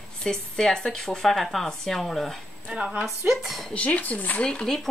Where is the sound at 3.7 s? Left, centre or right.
Left.